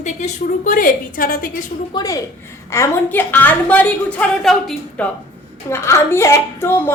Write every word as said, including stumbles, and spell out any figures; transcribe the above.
থেকে শুরু করে বিছানা থেকে শুরু করে এমনকি আলমারি গুছানোটাও টিপটপ। আমি একদম।